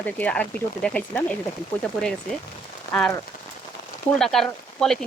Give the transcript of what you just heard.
আপনাদেরকে আরেক ভিডিওতে দেখাইছিলাম, এই যে দেখেন পয়সা পড়ে গেছে। আর ফুল ডাকার পলিথিন।